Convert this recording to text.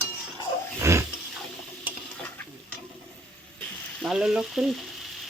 ভালো লক্ষণ।